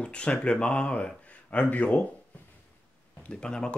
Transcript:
Ou tout simplement un bureau, dépendamment.